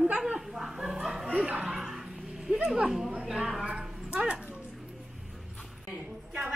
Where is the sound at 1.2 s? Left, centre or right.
Right.